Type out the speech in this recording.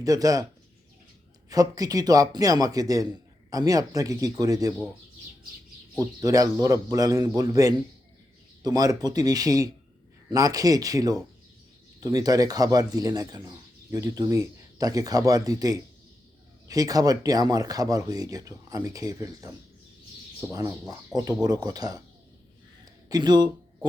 দাতা, সব কিছুই তো আপনি আমাকে দেন, আমি আপনাকে কি করে দেব? উত্তরে আল্লাহ রাব্বুল আলামিন বলবেন, তোমার প্রতিবেশী না খেয়েছিল, তুমি তারে খাবার দিলে না কেন? যদি তুমি তাকে খাবার দিতে, সেই খাবারটি আমার খাবার হয়ে যেত, আমি খেয়ে ফেলতাম। সুবহানাল্লাহ, কত বড় কথা। কিন্তু।